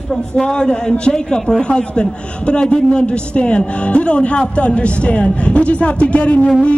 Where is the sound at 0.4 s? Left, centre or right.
Left.